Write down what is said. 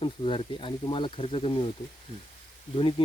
पण सुधारते आणि तुम्हाला खर्च कमी होतो. दोन्ही.